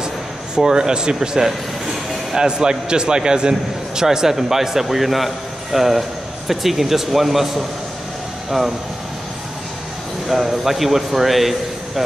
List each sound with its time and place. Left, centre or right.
0.7 s a man's voice: centre
10.2 s speech: centre